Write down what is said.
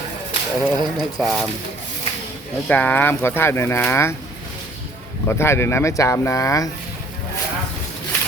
เออแม่จาม แม่จามขอท่ายหน่อยนะ ขอท่ายหน่อยนะแม่จามนะ